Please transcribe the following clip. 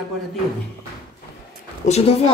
Agora dele. Ô, Sandoval.